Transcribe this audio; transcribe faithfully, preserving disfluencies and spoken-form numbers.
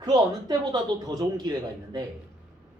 그 어느 때보다도 더 좋은 기회가 있는데.